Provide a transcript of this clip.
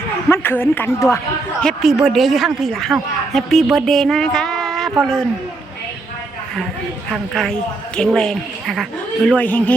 มันเขินกันตัว Happy Birthday อยู่ทางพี่ละเฮา Happy Birthday นะคะพ่อเลิน ร่างกายแข็งแรงนะคะรวยๆเฮงๆ